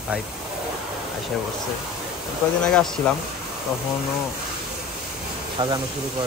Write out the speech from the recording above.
5 এসে বসছে। কয়েকদিন আগে আসছিলাম, তখনও সাজানো শুরু করে।